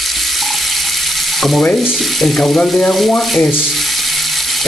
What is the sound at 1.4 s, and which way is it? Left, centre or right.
Frying, centre.